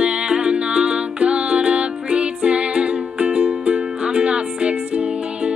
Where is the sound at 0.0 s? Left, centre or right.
Right.